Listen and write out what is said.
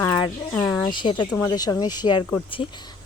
আর সেটা তোমাদের সঙ্গে শেয়ার করছি।